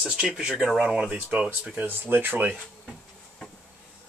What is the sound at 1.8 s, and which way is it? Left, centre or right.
Speech, right.